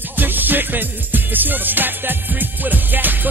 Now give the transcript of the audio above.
Just shipping. You should have slapped that freak with a gat.